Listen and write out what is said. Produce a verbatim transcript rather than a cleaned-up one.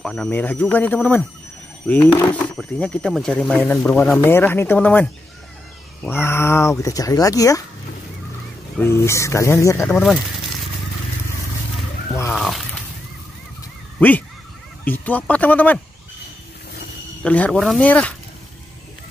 Warna merah juga nih teman-teman. Wih, sepertinya kita mencari mainan berwarna merah nih teman-teman. Wow, kita cari lagi ya. Wih, kalian lihat nggak teman-teman? Wow. Wih, itu apa teman-teman? Terlihat warna merah.